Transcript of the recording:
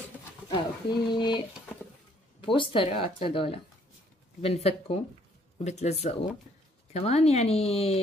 في بوسترات هذولا بنفكوا وبتلزقوا كمان يعني.